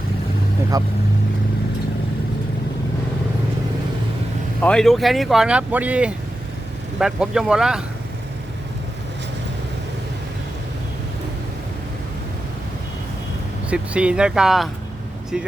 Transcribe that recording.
นี่ครับ เอาให้ดูแค่นี้ก่อนครับ พอดี แบตผมจะหมดแล้ว 14 นาฬิกา